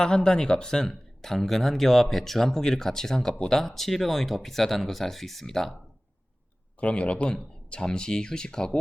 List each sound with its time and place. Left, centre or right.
0.0 s speech: centre
6.7 s speech: left